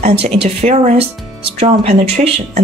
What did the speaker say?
anti-interference, strong penetration, and